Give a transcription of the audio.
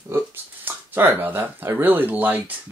Oops. Sorry about that. I really liked